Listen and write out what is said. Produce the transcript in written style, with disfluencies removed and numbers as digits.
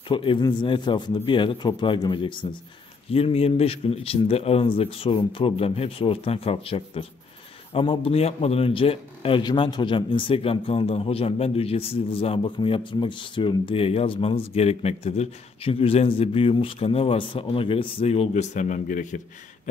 Evinizin etrafında bir yerde toprağa gömeceksiniz. 20-25 gün içinde aranızdaki sorun, problem hepsi ortadan kalkacaktır. Ama bunu yapmadan önce Ercüment Hocam Instagram kanalından hocam ben de ücretsiz yıldızname bakımı yaptırmak istiyorum diye yazmanız gerekmektedir. Çünkü üzerinizde büyü, muska ne varsa ona göre size yol göstermem gerekir.